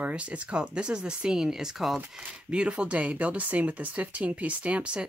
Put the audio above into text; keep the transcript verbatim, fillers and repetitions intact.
It's called, this is the scene, is called Beautiful Day. Build a scene with this fifteen piece stamp set.